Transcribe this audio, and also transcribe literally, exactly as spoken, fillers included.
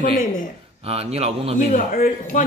妹妹啊，你老公的妹妹。一个儿黄。